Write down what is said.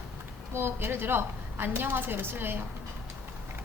뭐 예를 들어 안녕하세요를 쓰려 해요.